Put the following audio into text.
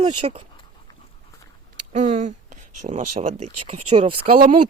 Раночок. Що наша водичка? Вчора вскаламутила.